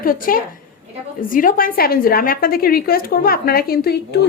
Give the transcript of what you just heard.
হচ্ছে 0.70। আমি আপনাদেরকে রিকোয়েস্ট করবো, আপনারা কিন্তু একটু